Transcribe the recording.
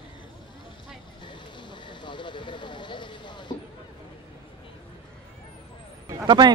तपाईँ।